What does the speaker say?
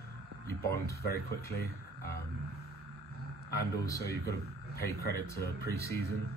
You bond very quickly, and also you've got to pay credit to pre-season.